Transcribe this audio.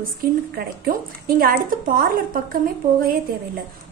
ஸ்கின்னுக்கு கிடைக்கும். நீங்கள் அடுத்து பார்லர் பக்கமே போகவே தேவையில்லை.